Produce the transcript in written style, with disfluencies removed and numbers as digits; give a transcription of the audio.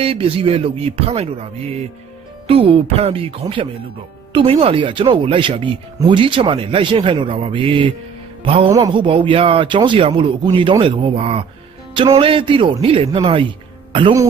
ပစ္စည်းပဲလုပ်ပြီးဖမ်းလိုက်တော့တာပဲ။သူ့ကိုဖမ်းပြီးခေါင်းဖြတ်မယ်လို့တော့သူ့မိန်းမလေးကကျွန်တော်ကိုလိုက်ရှာပြီးငိုကြီးချက်မနဲ့လိုက်ရှင်းခိုင်းတော့တာပါပဲ။ဘာမှမဟုတ်ပါဘူးဗျာ။ကျောင်းဆရာမို့လို့အကူညီတောင်းတဲ့သဘောပါ။ကျွန်တော်လည်းတီးတော့နေ့လယ်2နာရီအလုံး။